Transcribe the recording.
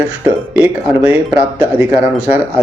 1 अन्वये प्राप्त अधिकारानुसार.